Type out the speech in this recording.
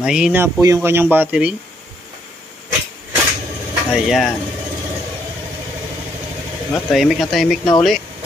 Mahina po yung kanyang battery. Ayan. Tahimik na tahimik na uli.